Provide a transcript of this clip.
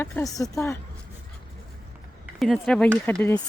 Красота. І не треба їхати десь.